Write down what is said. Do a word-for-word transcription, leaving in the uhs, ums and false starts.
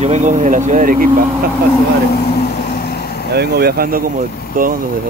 Yo vengo desde la ciudad de Arequipa. Su madre. Ya vengo viajando como todos los